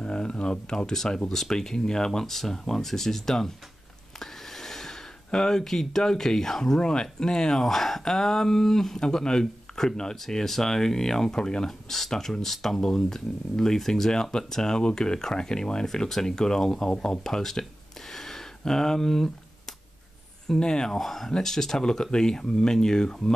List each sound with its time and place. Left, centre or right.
0.0 s speech: left
4.2 s a sound: centre
6.8 s speech: left
20.4 s speech: centre
20.9 s speech: centre